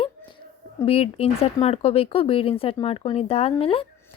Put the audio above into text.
Bead insert ಮಾಡ್ಕೋಬೇಕು. Bead insert ಮಾಡ್ಕೊಂಡಿದ್ದಾದಮೇಲೆ.